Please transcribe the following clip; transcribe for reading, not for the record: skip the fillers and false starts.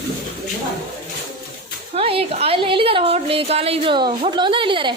ಹಾಂ, ಈಗ ಅಲ್ಲಿ ಎಲ್ಲಿದ್ದಾರೆ? ಹೋಟ್ಲ್ ಕಾಲ ಇದು ಹೋಟ್ಲ್ ಓನರ್ ಎಲ್ಲಿದ್ದಾರೆ?